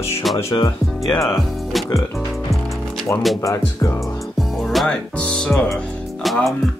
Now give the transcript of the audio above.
Charger, yeah, all good. One more bag to go. Alright, so,